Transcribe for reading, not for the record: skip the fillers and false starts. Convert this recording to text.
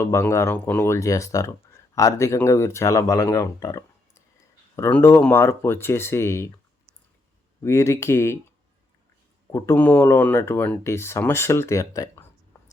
బంగారం కొనుగోలు చేస్తారు. ఆర్థికంగా వీరు చాలా బలంగా ఉంటారు. రెండవ మార్పు వచ్చేసి వీరికి కుటుంబంలో ఉన్నటువంటి సమస్యలు తీరుతాయి.